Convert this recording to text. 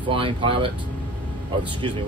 Flying pilot, or excuse me,